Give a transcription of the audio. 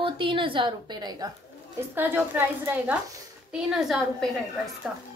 वो 3000 रुपये रहेगा। इसका जो प्राइस रहेगा 3000 रुपये रहेगा इसका।